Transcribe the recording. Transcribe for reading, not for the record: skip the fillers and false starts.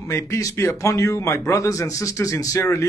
May peace be upon you, my brothers and sisters in Sierra Leone.